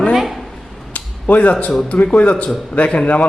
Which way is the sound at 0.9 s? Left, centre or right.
Left.